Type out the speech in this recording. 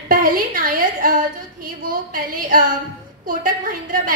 पहले नायर जो थी वो पहले कोटक महिंद्रा।